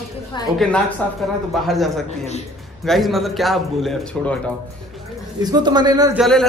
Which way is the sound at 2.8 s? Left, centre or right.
Centre.